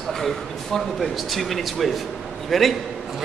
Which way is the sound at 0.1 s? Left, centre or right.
Centre.